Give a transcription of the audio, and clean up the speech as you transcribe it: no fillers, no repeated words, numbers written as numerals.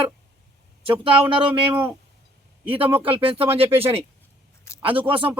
చెప్తా ఉన్నారు మేము ఈత మొక్కలు పెంచుతామని చెప్పేసి అని. అందుకోసం.